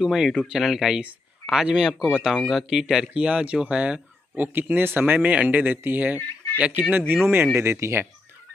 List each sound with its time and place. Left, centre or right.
0.0 s speech: centre
3.1 s speech: right
4.6 s speech: right
6.1 s speech: left
6.6 s speech: right
7.5 s speech: right